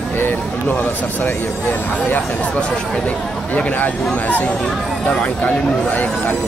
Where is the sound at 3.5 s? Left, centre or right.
Left.